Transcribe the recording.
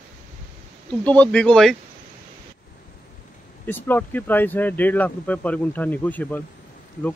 तुम तो मत भीगो भाई। इस प्लॉट की प्राइस है 1.5 लाख रुपए पर गुंठा, निगोशिएबल।